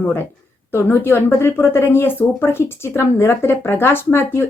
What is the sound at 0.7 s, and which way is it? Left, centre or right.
Speech, left.